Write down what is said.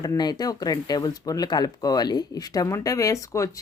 అయితే ఒక 2 టేబుల్ స్పూన్లు కలుపుకోవాలి. ఇష్టం ఉంటే వేసుకోవచ్చు.